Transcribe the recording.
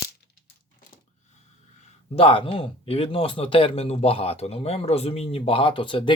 Да, ну, і відносно терміну багато. Ну, в моєму розумінні багато це.